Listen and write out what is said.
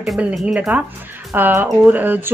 नहीं लगा। और जो